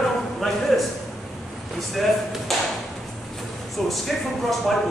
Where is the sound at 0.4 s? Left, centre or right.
Centre.